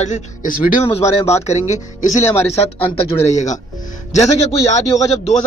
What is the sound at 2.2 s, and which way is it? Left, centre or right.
Speech, centre.